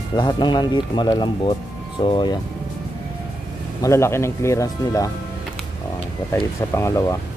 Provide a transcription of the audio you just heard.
Lahat ng nandito malalambot. So ayan, malalaki ng clearance nila. Oh, tayo dito sa pangalawa.